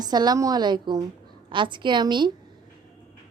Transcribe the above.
আসসালামু আলাইকুম। আজকে আমি